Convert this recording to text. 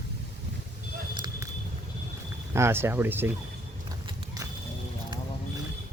આ છે આપણી સિંગ.